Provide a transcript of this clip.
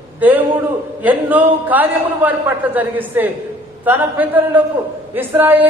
దేవుడు ఎన్నో కార్యములు వారి పట్ల జరిగిస్తే తన పితరులకు ఇశ్రాయేలు.